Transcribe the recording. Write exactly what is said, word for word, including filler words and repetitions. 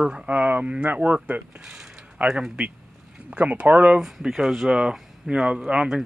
um, network that I can be, become a part of, because, uh, you know, I don't think